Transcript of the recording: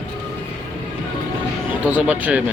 No to zobaczymy.